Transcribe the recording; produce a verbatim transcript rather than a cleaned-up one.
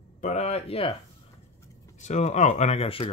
But, uh, yeah. So, oh, and I got a sugar.